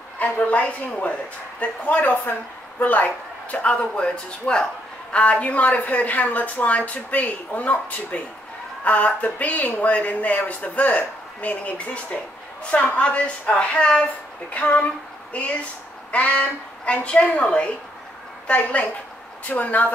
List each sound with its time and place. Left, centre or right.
0.2 s a woman's voice: left
16.1 s a woman's voice: left